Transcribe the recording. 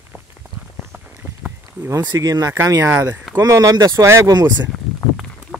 E vamos seguindo na caminhada. Como é o nome da sua égua, moça?